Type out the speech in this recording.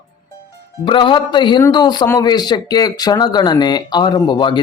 ಬೃಹತ್ ಹಿಂದೂ ಸಮಾವೇಶಕ್ಕೆ ಕ್ಷಣಗಣನೆ ಆರಂಭವಾಗಿದೆ.